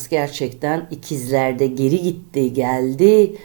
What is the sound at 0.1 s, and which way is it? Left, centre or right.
Speech, centre.